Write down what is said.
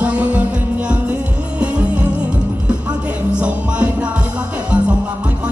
มันเป็นอย่างนี้ เก็บส่งไม่ได้ละเก็บมาส่งละไม่ค่อย